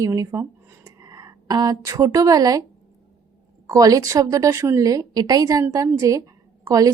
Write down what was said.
Uniform. ছোটোবেলায় college শব্দটা শুনলে এটাই জানতাম যে কলেজ।